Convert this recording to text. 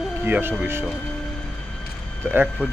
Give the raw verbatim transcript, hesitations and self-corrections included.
কি আসে বিষয়। তো এক।